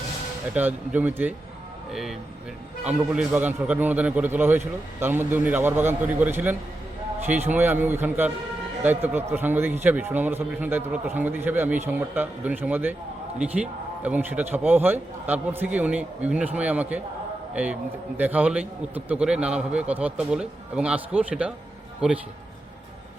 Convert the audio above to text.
একটা জমিতে এই আম্রপল্লীর বাগান সরকারি অনুদানে করে তোলা হয়েছিল, তার মধ্যে উনি রাবার বাগান তৈরি করেছিলেন। সেই সময় আমি ওইখানকার দায়িত্বপ্রাপ্ত সাংবাদিক হিসাবে, সোনামুড়া সাব ডিভিশনের দায়িত্বপ্রাপ্ত সাংবাদিক হিসাবে আমি এই সংবাদটা দৈনিক সংবাদে লিখি এবং সেটা ছাপাও হয়। তারপর থেকে উনি বিভিন্ন সময় আমাকে এই দেখা হলেই উত্ত্যক্ত করে নানাভাবে কথাবার্তা বলে এবং আজকেও সেটা করেছে।